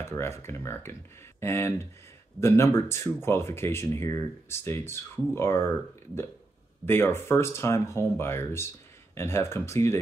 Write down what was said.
Or African American. And the number two qualification here states they are first-time home buyers and have completed a